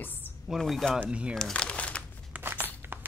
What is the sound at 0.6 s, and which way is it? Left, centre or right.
Speech, centre.